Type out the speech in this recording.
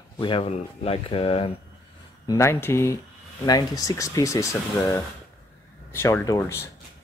We have like 96 pieces of the shower doors.